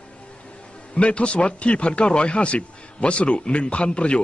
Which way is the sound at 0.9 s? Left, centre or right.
Left.